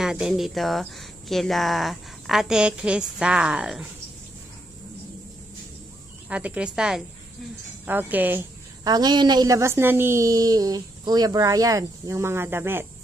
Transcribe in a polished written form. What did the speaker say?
Natin dito kila Ate Cristal. Ate Cristal. Okay. Ngayon na ilabas na ni Kuya Brian yung mga damit.